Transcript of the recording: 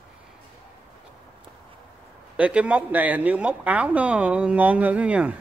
Đây cái móc này hình như móc áo nó ngon hơn đó nha.